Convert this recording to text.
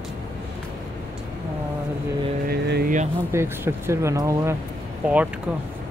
और यहाँ पे एक स्ट्रक्चर बना हुआ है पॉट का।